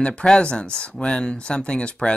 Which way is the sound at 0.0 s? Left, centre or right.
Left.